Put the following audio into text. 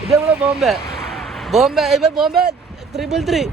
ഇത് നമ്മളെ ബോംബെ, ബോംബെ, ഇപ്പൊ ബോംബെ 333.